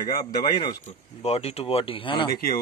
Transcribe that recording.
आप दबाइए ना उसको, body to body है ना। देखिए।